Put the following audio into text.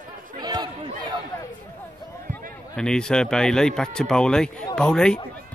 And here's Bailey, back to Bowley. Bowley.